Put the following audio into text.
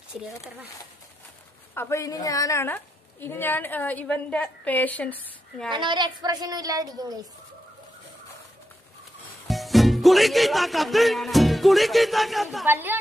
ശരിയാക്കി തരണേ. അപ്പൊ ഇനി ഞാനാണ്. ഇനി ഞാൻ ഇവന്റെ പേഷ്യൻസ് ഞാൻ ഒരു എക്സ്പ്രഷനും ഇല്ലാതിരിക്കും ഗൈസ്. പല്ല്.